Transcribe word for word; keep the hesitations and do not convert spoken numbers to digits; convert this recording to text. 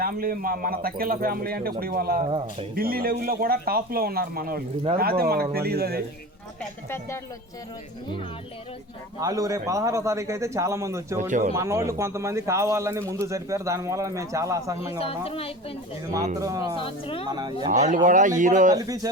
Family మన తక్కెళ్ళ family అంటే ఇప్పుడు ఇవాళ ఢిల్లీ లెవెల్లో కూడా టాప్ లో ఉన్నారు మన వాళ్ళు. కాకపోతే మనకు తెలియదు అది. పెద్ద పెద్ద వాళ్ళు వచ్చే రోజుని వాళ్ళు ఏ రోజున వాళ్ళు రేపు పదహారో తారీఖు అయితే చాలా మంది వచ్చేవాళ్ళు. మన వాళ్ళు కొంతమంది కావాలని ముందు జరిపారు. దాని మూలన మేము చాలా అసహనంగా ఉన్నాం. సంవత్సరం అయిపోయింది. ఇది మాత్రం మన వాళ్ళు కూడా హీరో కలిపి.